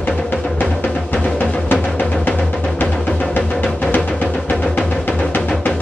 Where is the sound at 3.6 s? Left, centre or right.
Left.